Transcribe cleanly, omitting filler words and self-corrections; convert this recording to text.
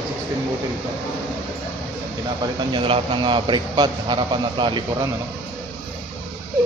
16 model ito. Pinapalitan niya lahat ng brake pad, harapan at likuran, ano.